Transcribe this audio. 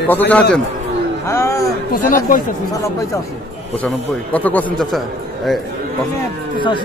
কত চাচ্ছেন? 95। 95। কত কছেন চাচা?